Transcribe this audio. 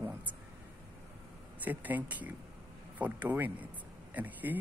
want. Say thank you for doing it, and he